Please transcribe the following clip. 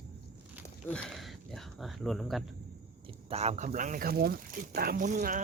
เดี๋ยวลุ้นน้ำกัน ติดตามครับหลังนี้ครับผม ติดตามผลงา